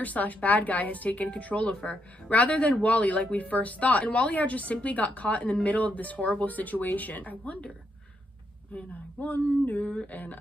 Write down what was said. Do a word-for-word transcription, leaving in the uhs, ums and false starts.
Slash bad guy has taken control of her, rather than Wally like we first thought, and Wally had just simply got caught in the middle of this horrible situation. I wonder, and I wonder, and